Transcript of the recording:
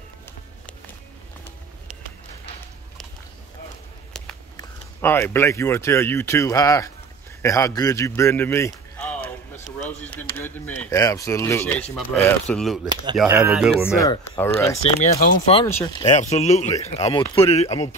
All right, Blake, you want to tell YouTube hi and how good you've been to me? Oh, Mr. Rosie's been good to me. Absolutely. Appreciate you, my brother. Absolutely. Y'all have a good one, man. Sir. All right. Come see me at Home Furniture. Absolutely. I'm gonna put it.